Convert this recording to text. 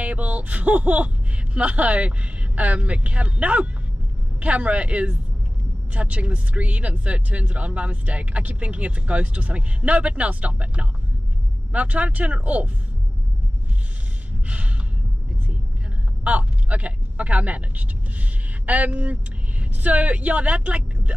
Cable for my camera. No! Camera is touching the screen and so it turns it on by mistake. I keep thinking it's a ghost or something. No, but now stop it. No. Now I'm trying to turn it off. Let's see. Can I? Oh, okay. Okay, I managed. So yeah, that like